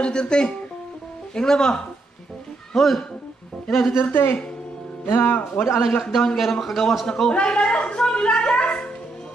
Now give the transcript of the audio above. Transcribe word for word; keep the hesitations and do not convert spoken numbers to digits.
Duterte. Ingna ba? Hoy. Ina Duterte. Ya, wala alang lockdown kaya makagawas na ko. Wala ilayas, sa ilayas.